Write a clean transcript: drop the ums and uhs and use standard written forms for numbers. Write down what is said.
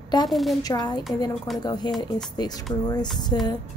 Dabbing them dry, and then I'm going to go ahead and stick screwers to